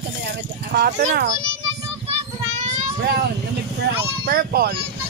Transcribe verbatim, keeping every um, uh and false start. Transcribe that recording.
Ah, ito na. Brown, na may brown. Purple.